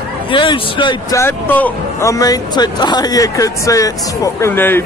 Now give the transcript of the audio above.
Usually dead, but I mean today you could see it's fucking evil.